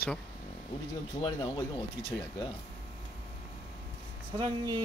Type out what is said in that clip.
우리 지금 두 마리 나온 거 이건 어떻게 처리할 거야? 사장님.